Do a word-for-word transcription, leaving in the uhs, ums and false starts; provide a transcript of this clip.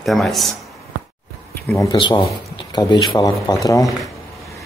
Até mais. Bom, pessoal, acabei de falar com o patrão.